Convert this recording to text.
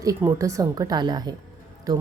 एक मोठं संकट आलं आहे. तो.